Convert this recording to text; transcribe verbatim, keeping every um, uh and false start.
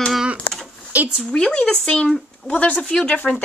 It's really the same. Well, there's a few different